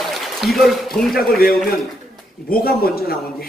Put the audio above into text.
이걸 동작을 외우면 뭐가 먼저 나오는지.